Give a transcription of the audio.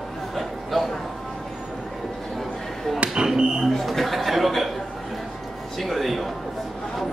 16。シングルでいいよ。